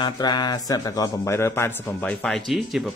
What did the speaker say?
Ultra Snapdragon 888 5G ជា